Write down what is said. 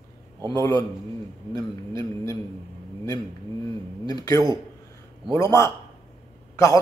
אומר לו, נמכרו. אומר לו, מה? קח.